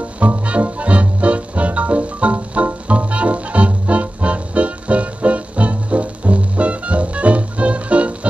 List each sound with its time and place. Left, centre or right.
0.5 s music: right